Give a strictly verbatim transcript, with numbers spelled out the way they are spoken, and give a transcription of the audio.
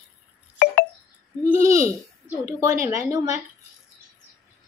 นี่โอ้ทุกคนเห็นไหมนุ่มไหม